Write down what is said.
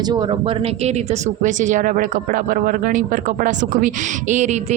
જો રબરને કઈ રીતે સૂકવે છે, જ્યારે આપણે કપડાં પર, વરગણી પર કપડાં સૂકવી એ રીતે.